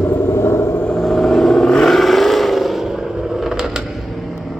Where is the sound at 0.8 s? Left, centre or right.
Centre.